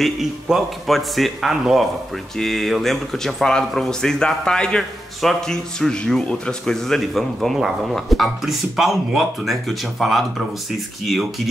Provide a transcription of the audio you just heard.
E qual que pode ser a nova, porque eu lembro que eu tinha falado pra vocês da Tiger, só que surgiu outras coisas ali. Vamos lá, vamos lá. A principal moto, né, que eu tinha falado pra vocês que eu queria